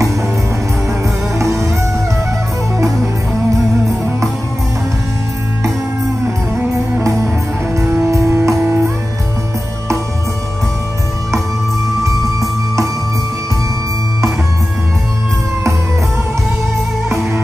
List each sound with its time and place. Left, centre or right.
1.4 s music: right
7.0 s music: right
12.0 s music: right